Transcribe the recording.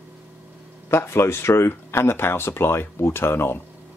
That flows through and the power supply will turn on.